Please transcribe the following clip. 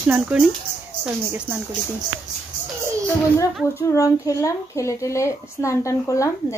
স্নান করে নিই, তোর মেয়েকে স্নান করে দিই। তো বন্ধুরা প্রচুর রং খেললাম, খেলে টেলে স্নান টান করলাম।